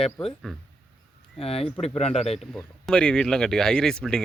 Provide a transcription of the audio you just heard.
Gap, இப்படி branded item போடுறோம். இந்த மாதிரி வீடெலாம் கட்டி high rise building.